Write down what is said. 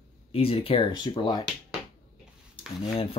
Easy to carry, super light. And then